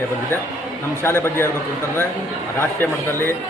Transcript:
ಬಂದಿದೆ. ನಮ್ಮ ಶಾಲೆ ಬಗ್ಗೆ ಹೇಳಬೇಕು ಅಂತಂದರೆ, ರಾಷ್ಟ್ರೀಯ ಮಟ್ಟದಲ್ಲಿ.